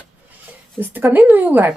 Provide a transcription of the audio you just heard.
З тканиною.